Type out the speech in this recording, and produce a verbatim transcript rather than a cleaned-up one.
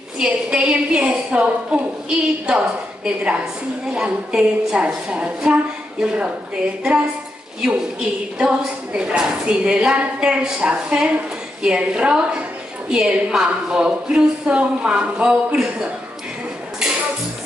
Siete y empiezo, un y dos, detrás y delante, cha, cha, cha, y el rock detrás, y un y dos, detrás y delante, el shuffle, y el rock, y el mambo, cruzo, mambo, cruzo.